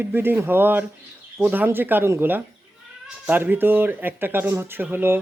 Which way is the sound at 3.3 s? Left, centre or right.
Right.